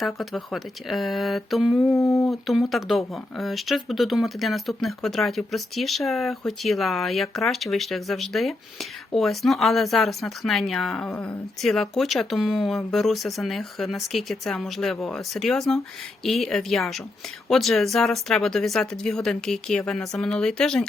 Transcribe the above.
Так от виходить. Тому так довго. Щось буду думати для наступних квадратів простіше. Хотіла як краще, вийшло як завжди. Ось, ну, але зараз натхнення ціла куча, тому беруся за них, наскільки це можливо, серйозно, і в'яжу. Отже, зараз треба дов'язати 2 годинки, які я винна за минулий тиждень.